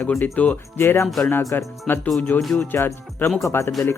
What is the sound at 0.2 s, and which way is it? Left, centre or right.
Speech, left.